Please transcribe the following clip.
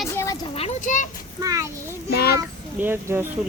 લેવા જવાનું છે. બેગ. બેગ જશું.